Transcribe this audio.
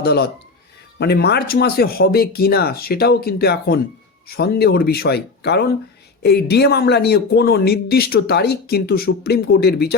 আদালত। মানে মার্চ মাসে হবে কি না সেটাও কিন্তু এখন সন্দেহর বিষয়, কারণ এই ডিএ মামলা নিয়ে কোনো নির্দিষ্ট তারিখ কিন্তু সুপ্রিম কোর্টের বিচার।